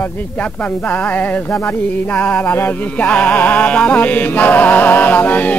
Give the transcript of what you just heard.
Iscapan dae sa marina, palos isca, palos isca, palos.